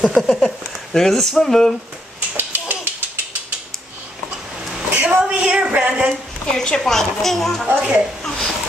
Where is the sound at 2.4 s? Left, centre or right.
Right.